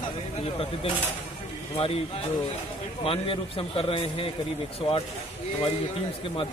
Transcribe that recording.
ये प्रतिदिन हमारी जो मानवीय रूप से हम कर रहे हैं, करीब 108 हमारी जो टीम्स के माध्यम।